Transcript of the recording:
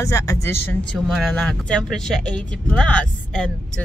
Another addition to Mar-a-Lago. Temperature 80 plus, and